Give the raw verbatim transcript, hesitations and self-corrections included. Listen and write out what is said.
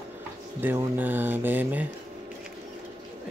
de una D M.